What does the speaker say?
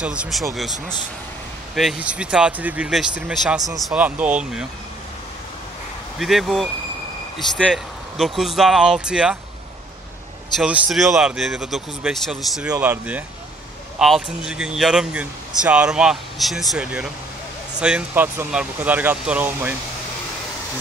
Çalışmış oluyorsunuz. Ve hiçbir tatili birleştirme şansınız falan da olmuyor. Bir de bu işte 9'dan 6'ya çalıştırıyorlar diye ya da 9-5 çalıştırıyorlar diye 6. gün yarım gün çağırma işini söylüyorum. Sayın patronlar, bu kadar gaddar olmayın.